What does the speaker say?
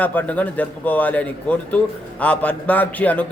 పండుగను జరుపుకోవాలి అని కోరుతూ ఆ పద్మాక్షి.